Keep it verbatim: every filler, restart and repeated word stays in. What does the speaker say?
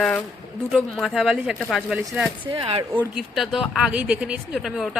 দুটো মাথা বালিশ, একটা পাশ বালিশের আছে। আর ওর গিফটটা তো আগেই দেখে নিয়েছি, যেটা আমি ওটা।